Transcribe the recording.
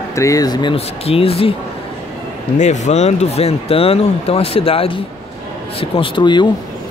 13, menos 15, nevando, ventando. Então a cidade se construiu.